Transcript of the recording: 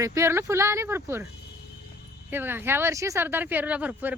पेरूला फुलं आले भरपूर. हे बघा, ह्या वर्षी सरदार पेरूला भरपूर.